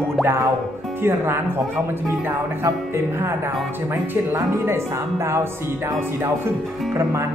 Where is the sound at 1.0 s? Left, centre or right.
Right.